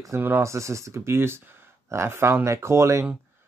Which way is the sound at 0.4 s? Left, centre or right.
Right.